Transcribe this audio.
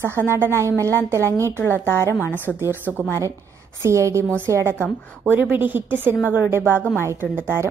സഹനടനായുമെല്ലാം തിളങ്ങിയിട്ടുള്ള താരമാണ് സുധീർ സുകുമാരൻ. CID മൂസയടക്കം ഒരുപിടി hit സിനിമകളുടെ ഭാഗമായിട്ടുണ്ട് താരം.